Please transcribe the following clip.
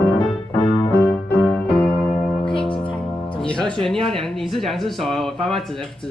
我可以只弹。你和弦你是两只手啊，我爸爸只能。